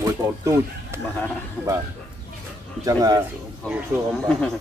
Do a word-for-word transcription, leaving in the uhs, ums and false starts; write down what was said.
មួយបងទូច បាទ បាទអញ្ចឹងសួរអ៊ំបាទ។